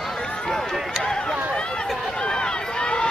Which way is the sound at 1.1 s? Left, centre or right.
Left.